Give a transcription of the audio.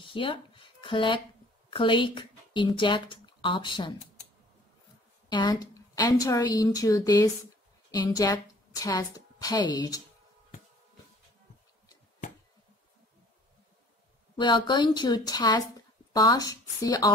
Here, click Inject option and enter into this inject test page. We are going to test Bosch CR.